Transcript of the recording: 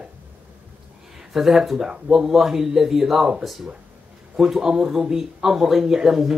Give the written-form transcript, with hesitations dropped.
فذهبت معه، والله الذي لا رب سواه، كنت أمر بأمر يعلمه.